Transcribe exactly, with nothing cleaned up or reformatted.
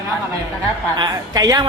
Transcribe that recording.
นะครับ อ่าไก่ย่าง